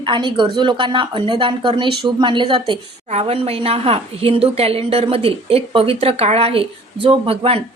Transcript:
आणि गरजू लोकांना अन्नदान करणे शुभ मानले जाते. श्रावण महिना हा हिंदू कॅलेंडरमधील एक पवित्र काळ आहे, जो भगवान.